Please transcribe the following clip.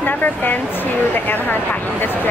Never been to the Anaheim Packing District.